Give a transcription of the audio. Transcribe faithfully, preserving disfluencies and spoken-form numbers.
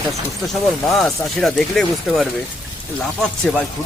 সুস্থ সবল মাছ চাষিরা দেখলেই বুঝতে পারবে। লাফাচ্ছে ভাই।